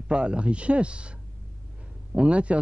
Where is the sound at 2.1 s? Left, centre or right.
Right.